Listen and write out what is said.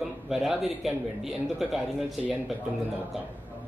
വരാതിരിക്കാൻ വേണ്ടി എന്തൊക്കെ കാര്യങ്ങൾ ചെയ്യാൻ പറ്റുമെന്ന് നോക്കാം.